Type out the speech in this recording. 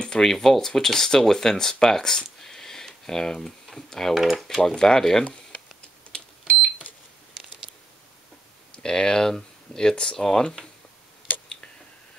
3 volts, which is still within specs. I will plug that in, and it's on.